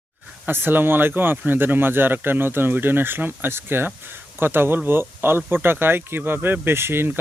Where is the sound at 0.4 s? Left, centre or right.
Right.